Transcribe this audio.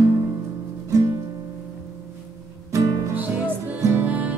She's the